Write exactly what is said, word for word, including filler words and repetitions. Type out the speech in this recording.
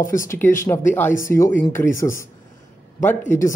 Sophistication of the I C U increases. But it is